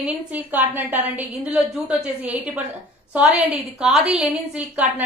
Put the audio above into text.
Linen silk cotton అంటారండి. ఇందులో jute వచ్చేసి 80%, సారీ అండి, ఇది ఖాదీ linen silk cotton.